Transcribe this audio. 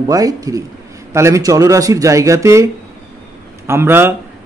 2/3। তাহলে আমি চলরাশির জায়গাতে আমরা